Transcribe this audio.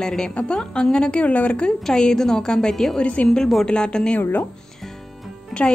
അപ്പോൾ അങ്ങനെയൊക്കെ ഉള്ളവർക്ക് ട്രൈ ചെയ്ത് നോക്കാൻ പറ്റിയ ഒരു സിമ്പിൾ ബോട്ടിൽ ആർട്ടെന്നേ ഉള്ളൂ. ട്രൈ.